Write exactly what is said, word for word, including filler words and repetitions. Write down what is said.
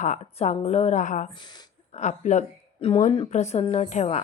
चांगलं राहा, आपलं मन प्रसन्न ठेवा.